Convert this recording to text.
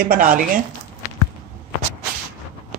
बना लिए हैं।